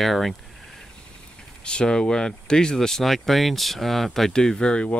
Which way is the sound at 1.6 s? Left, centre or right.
Centre.